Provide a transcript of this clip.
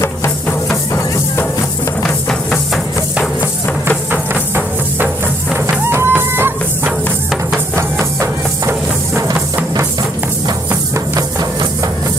(no speech)